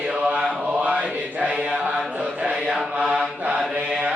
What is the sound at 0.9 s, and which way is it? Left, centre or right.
Chant, right.